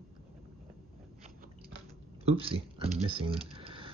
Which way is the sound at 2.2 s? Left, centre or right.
Centre.